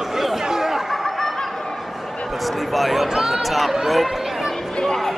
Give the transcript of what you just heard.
Puts Levi up on the top rope.